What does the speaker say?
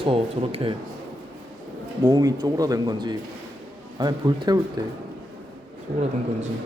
저렇게 몸이 쪼그라든 건지 아니면 불 태울 때 쪼그라든 건지.